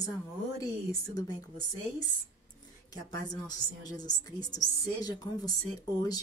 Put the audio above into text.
Amores, tudo bem com vocês? Que a paz do nosso Senhor Jesus Cristo seja com você hoje.